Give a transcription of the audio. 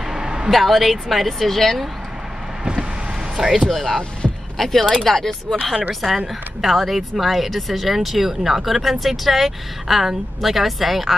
Validates my decision. Sorry, it's really loud. I feel like that just 100% validates my decision to not go to Penn State today. Like I was saying,